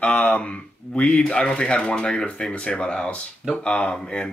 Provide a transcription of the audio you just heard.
We, I don't think, had one negative thing to say about a house. Nope. And